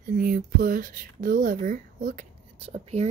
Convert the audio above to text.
And you push the lever. Look, it's appearing.